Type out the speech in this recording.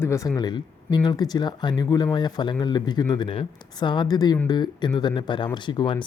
ദിവസങ്ങളിൽ നിങ്ങൾക്ക് ചില അനുകൂലമായ ഫലങ്ങൾ ലഭിക്കുന്നതിന് സാധ്യതയുണ്ട് എന്ന് തന്നെ പരാമർശിക്കുവാൻ.